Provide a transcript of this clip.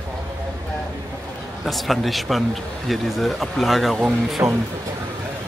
Das fand ich spannend, hier diese Ablagerungen vom